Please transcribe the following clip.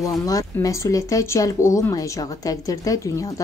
Olanlar məsuliyyətə cəlb olunmayacağı təqdirdə dünyada.